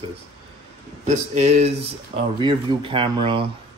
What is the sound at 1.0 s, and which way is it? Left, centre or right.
Speech, right.